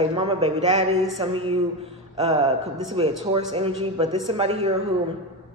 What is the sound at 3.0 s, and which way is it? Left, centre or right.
Speech, centre.